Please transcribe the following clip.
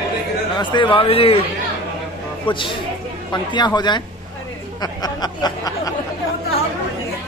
नमस्ते भाभी जी, कुछ पंक्तियां हो जाएं।